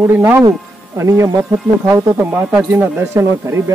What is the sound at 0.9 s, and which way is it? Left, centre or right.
Speech, right.